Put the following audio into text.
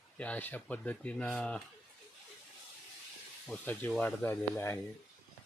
या अशा पद्धतीनं ऊसाची वाढ झालेली आहे.